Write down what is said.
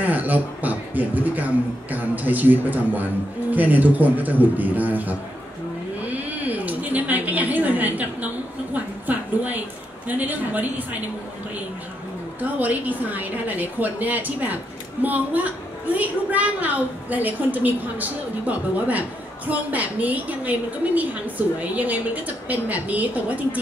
เราปรับเปลี่ยนพฤติกรรมการใช้ชีวิตประจำวัน แค่เนี้ยทุกคนก็จะหุ่นดีได้แล้วครับ นิดนึงได้ไหมก็อยากให้เหมือนกับน้องน้องขวัญฝากด้วยแล้วในเรื่องของ body design ในมุมมองตัวเองค่ะ ก็ body design นะคะหลาย ๆ คนเนี่ยที่แบบมองว่าเฮ้ยรูปร่างเราหลาย ๆ คนจะมีความเชื่ออย่างที่บอกไปว่าแบบโครงแบบนี้ยังไงมันก็ไม่มีทางสวย ยังไงมันก็จะเป็นแบบนี้แต่ว่าจริงๆ